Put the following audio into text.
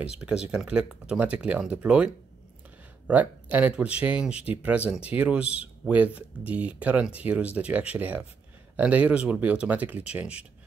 Because you can click automatically undeploy, right? And it will change the present heroes with the current heroes that you actually have. And the heroes will be automatically changed.